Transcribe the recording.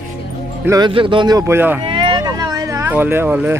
Lo en vek dawn ni aw Bawia. Awle awle.